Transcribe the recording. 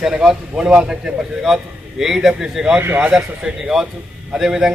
కావచ్చు, గోండ్వాన సంక్షేమ పరిషత్ కావచ్చు, ఏఈడబ్ల్యూసీ కావచ్చు, ఆధార్ సొసైటీ కావచ్చు, అదేవిధంగా.